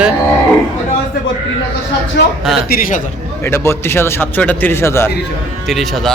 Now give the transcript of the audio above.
এটা হচ্ছে 32,700, এটা 30,000। এটা 32,700, এটা 30,000। 30,000।